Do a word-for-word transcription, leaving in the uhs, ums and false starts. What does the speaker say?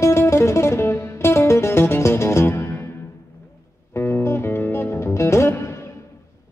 (no speech)